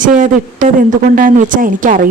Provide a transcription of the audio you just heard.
പക്ഷേ അത് ഇട്ടത് എന്തുകൊണ്ടാണെന്ന് വെച്ചാൽ എനിക്കറിയില്ല.